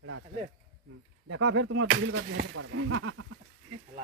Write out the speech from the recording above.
ଦେଖ, ଫେର୍ ତୁମର ଦୁହି ଲୋକ ଦିହେକେ ପଡ଼ବା।